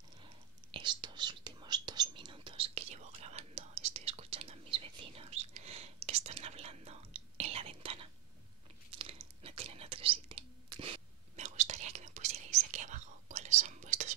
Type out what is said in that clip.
Estos últimos 2 minutos que llevo grabando estoy escuchando a mis vecinos que están hablando en la ventana. No tienen otro sitio. Me gustaría que me pusierais aquí abajo cuáles son vuestros